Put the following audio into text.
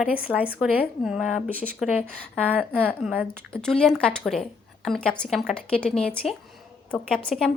Slice করে, বিশেষ করে জুলিয়ান কাট করে আমি ক্যাপসিকাম কেটে নিয়েছি। তো ক্যাপসিকাম।